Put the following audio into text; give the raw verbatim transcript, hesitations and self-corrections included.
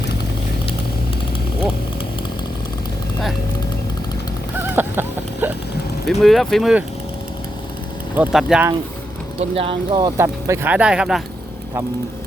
โอ้ แม่ ฝีมือครับฝีมือ ก็ตัดยาง ต้นยางก็ตัดไปขายได้ครับนะทำ